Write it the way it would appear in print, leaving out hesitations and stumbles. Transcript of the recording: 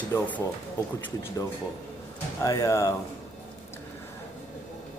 Jideofor, Okwuchukwu Jideofor. I